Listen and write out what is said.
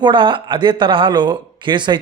కూడా అదే తరహాలో కేసు.